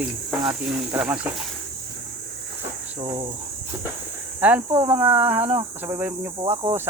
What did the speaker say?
Ng ating kalamansi. So, ayan po mga ano, kasabay niyo po ako sa